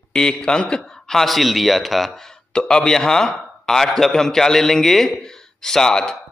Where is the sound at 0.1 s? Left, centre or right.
Centre.